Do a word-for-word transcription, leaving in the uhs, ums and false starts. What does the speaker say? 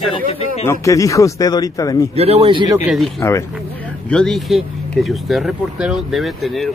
No, ¿qué dijo usted ahorita de mí? Yo le voy a decir lo que dije. A ver. Yo dije que si usted es reportero debe tener.